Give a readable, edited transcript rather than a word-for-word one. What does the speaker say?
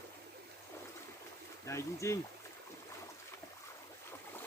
ใหญ่จริงๆ